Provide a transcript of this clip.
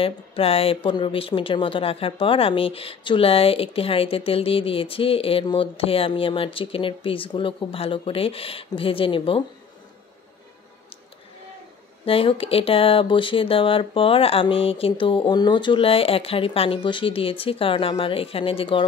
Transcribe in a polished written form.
প্রায় 15-20 মিনিটের মতো রাখার পর আমি চুলায় একটি হাঁড়িতে তেল দিয়ে দিয়েছি। এর মধ্যে আমি আমার চিকেনের পিসগুলো খুব ভালো করে ভেজে নেব। যাই হোক, এটা বসিয়ে দেওয়ার পর আমি কিন্তু অন্য চুলায় এক হাঁড়ি পানি বসিয়ে দিয়েছি, কারণ আমার এখানে যে গরম